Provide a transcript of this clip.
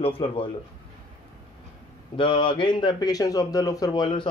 Loeffler boiler. Again the applications of the Loeffler boilers